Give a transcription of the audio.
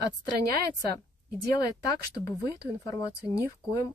Отстраняется и делает так, чтобы вы эту информацию ни в коем